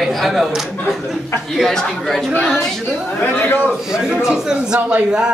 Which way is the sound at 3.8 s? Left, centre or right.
Centre.